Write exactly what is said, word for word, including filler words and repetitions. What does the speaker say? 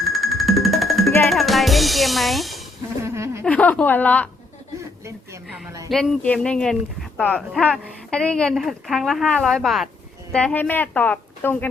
คุณยายทำอะไรเล่นเกมไหม หัวเราะ เล่นเกมทำอะไร เล่นเกมได้เงินตอบถ้าให้ได้เงินครั้งละห้าร้อยบาท แต่ให้แม่ตอบตรงกัน